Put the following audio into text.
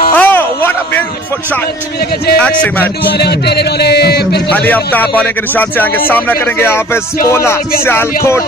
Oh, what a beautiful shot. Excellent match. Ali Aftab bowling के निशान से आएंगे, सामना करेंगे हाफिज पोला सियालकोट।